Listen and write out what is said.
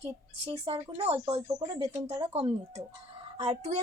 সেই স্যারগুলো অল্প অল্প করে বেতন তারা কম নিত। আর 12।